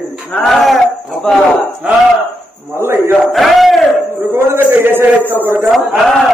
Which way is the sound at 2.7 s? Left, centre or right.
Right.